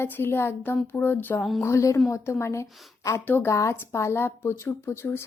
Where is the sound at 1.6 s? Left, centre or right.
Left.